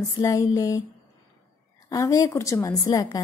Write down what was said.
മനസ്സിലായില്ലേ? അവയെക്കുറിച്ച് മനസ്സിലാക്കാൻ.